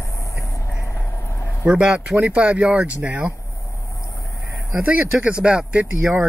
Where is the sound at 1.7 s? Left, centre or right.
Right.